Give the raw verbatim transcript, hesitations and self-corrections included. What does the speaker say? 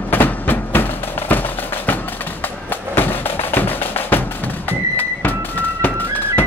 (no speech)